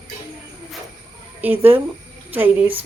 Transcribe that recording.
ഇത് ചൈനീസ്.